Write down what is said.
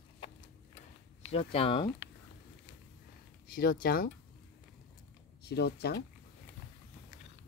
シロちゃん、シロちゃん、シロちゃん。